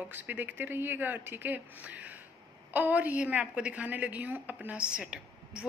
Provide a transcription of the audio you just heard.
भी देखते रहिएगा, ठीक है। और ये मैं आपको दिखाने लगी हूँ अपना सेटअप। वो।